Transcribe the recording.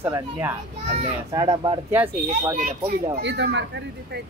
ન્યા. એટલે 12:30 થયા છે, 1 વાગે પગી જવાનું. એ તમારે ખરીદી થાય.